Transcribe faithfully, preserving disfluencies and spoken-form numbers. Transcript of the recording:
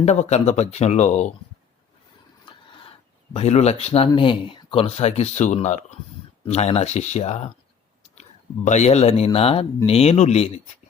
రెండవ కంద పద్యంలో బయలు లక్షణాన్నే కొనసాగిస్తూ ఉన్నారు. నాయనా శిష్య, బయలనినా నేను లేనిది.